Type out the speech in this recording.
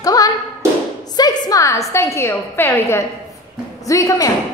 Come on. 6 miles. Thank you. Very good. Duy, come here.